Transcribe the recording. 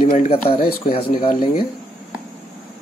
Element का तार है, इसको यहाँ से निकाल लेंगे।